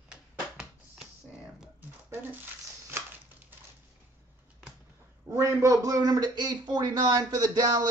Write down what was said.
Sam Bennett. Rainbow Blue, number to 849 for the Dallas.